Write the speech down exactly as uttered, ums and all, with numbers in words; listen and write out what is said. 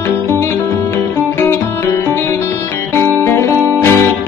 (no speech)